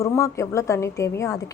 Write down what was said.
குருமாக்கு எவ்வளோ தண்ணி தேவையோ அதுக்கு.